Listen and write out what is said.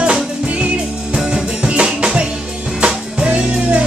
And mean it, so we keep waiting.